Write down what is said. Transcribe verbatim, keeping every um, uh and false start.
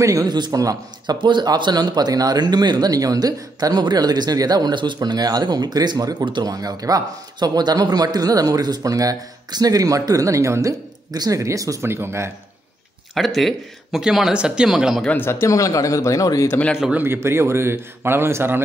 நீங்கள் வந்து சூஸ் பண்ணலாம். சப்போஸ் ஆப்ஷனில் வந்து பார்த்தீங்கன்னா ரெண்டுமே இருந்தால் நீங்கள் வந்து தருமபுரி அல்லது கிருஷ்ணகிரி ஏதாவது ஒன்றை சூஸ் பண்ணுங்கள், அதுக்கு உங்களுக்கு கிரேஸ் மார்க் கொடுத்துருவாங்க. ஓகேவா? ஸோ அப்போ தருமபுரி மட்டும் இருந்தால் தருமபுரி சூஸ் பண்ணுங்கள், கிருஷ்ணகிரி மட்டும் இருந்தால் நீங்கள் வந்து கிருஷ்ணகிரியை சூஸ் பண்ணிக்கோங்க. அடுத்து முக்கியமானது சத்தியமங்கலம். ஓகேவா? இந்த சத்தியமங்கலம் காடுங்கிறது பார்த்தீங்கன்னா ஒரு தமிழ்நாட்டில் உள்ள மிகப்பெரிய ஒரு வனவிலங்கு சரணாலயம்.